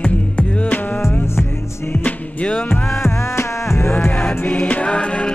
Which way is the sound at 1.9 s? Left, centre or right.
Left.